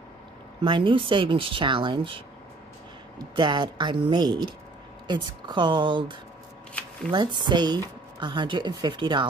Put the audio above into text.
My new savings challenge that I made, it's called Let's Save $150.